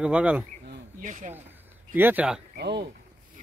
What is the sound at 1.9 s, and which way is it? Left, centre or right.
Speech, right.